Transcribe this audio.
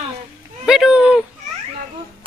Bitu.